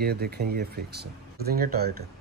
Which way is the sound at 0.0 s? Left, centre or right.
Right.